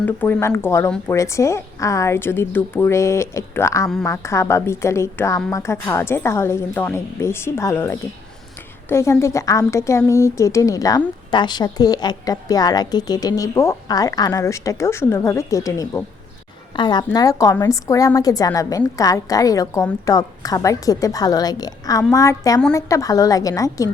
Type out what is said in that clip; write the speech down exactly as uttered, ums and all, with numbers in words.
পরিমাণ গরম পড়েছে, আর যদি দুপুরে একটু আম মাখা বা বিকালে একটু আম মাখা খাওয়া যায় তাহলে কিন্তু অনেক বেশি ভালো লাগে। তো এখান থেকে আমটাকে আমি কেটে নিলাম, তার সাথে একটা পেয়ারাকে কেটে নিব আর আনারসটাকেও সুন্দরভাবে কেটে নিব। আর আপনারা কমেন্টস করে আমাকে জানাবেন কার কার এরকম টক খাবার খেতে ভালো লাগে। আমার তেমন একটা ভালো লাগে না, কিন্তু।